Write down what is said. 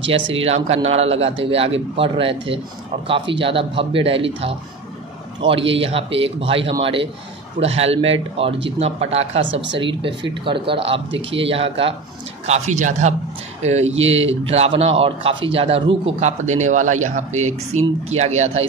जय श्री राम का नारा लगाते हुए आगे बढ़ रहे थे और काफ़ी ज़्यादा भव्य रैली था। और ये यहाँ पे एक भाई हमारे पूरा हेलमेट और जितना पटाखा सब शरीर पे फिट कर कर, आप देखिए यहाँ का काफ़ी ज़्यादा ये डरावना और काफ़ी ज़्यादा रूह को काँप देने वाला यहाँ पे एक सीन किया गया था।